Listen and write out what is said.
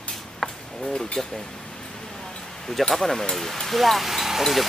Oh, rujak nih. Rujak apa namanya, Bu? Gula. Oh, rujak.